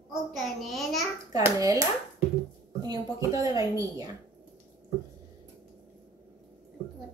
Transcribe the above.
O canela. Canela y un poquito de vainilla.